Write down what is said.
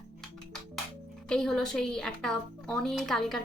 এই হলো সেই একটা অনেক আগেকার।